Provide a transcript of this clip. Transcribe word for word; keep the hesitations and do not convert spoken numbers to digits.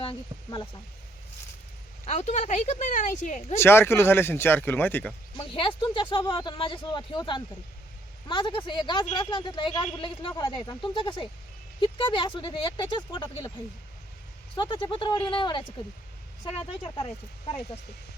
वांगे मला सांग. अहो, तुम्हाला काही ऐकत नाही आणायची घरी. चार किलो झाले असेल, चार किलो, माहिती का? मग ह्याच तुमच्या स्वभावात आणि माझ्या स्वभावात हेच अंतर आहे. माझं कसं आहे, एक गाजभर असला ना त्यातला एक गाजभर लगेच लोकांना द्यायचा. आणि तुमचं कसं आहे, इतका बी असू दे, ते एकट्याच्याच पोटात गेलं पाहिजे. स्वतःच्या पत्रवाडी नाही वाढायचं कधी, सगळ्याचा विचार करायचा करायचा असतो.